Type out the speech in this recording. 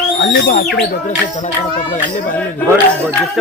ಅಲ್ಲಿ ಬಾ, ಆ ಕಡೆ ಡೆಕೋರೇಷನ್ ಚೆನ್ನಾಗಿ ಕಾಣುತ್ತೆ. ಅಲ್ಲಿ ಬಾ, ಅಲ್ಲಿ.